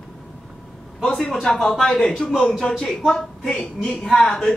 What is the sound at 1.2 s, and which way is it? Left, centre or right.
A man's voice, centre.